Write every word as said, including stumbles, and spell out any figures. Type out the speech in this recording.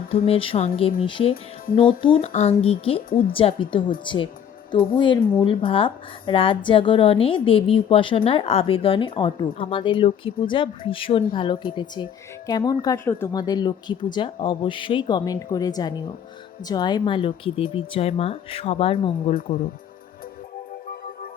মাধ্যমের সঙ্গে মিশে নতুন আঙ্গিকে উদযাপিত হচ্ছে। তবু এর মূল ভাব রাত জাগরণে দেবী উপাসনার আবেদনে অটুট। আমাদের লক্ষ্মী পূজা ভীষণ ভালো কেটেছে। কেমন কাটলো তোমাদের লক্ষ্মী পূজা অবশ্যই কমেন্ট করে জানিও। জয় মা লক্ষ্মী দেবীর জয়, মা সবার মঙ্গল করো।